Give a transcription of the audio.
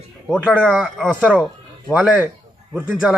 ఓట్లాడగా వస్తారో వాళ్ళే గుర్తించాలి.